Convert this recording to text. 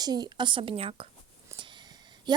Особняк. Я